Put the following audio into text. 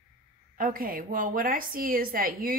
Okay, well, what I see is that you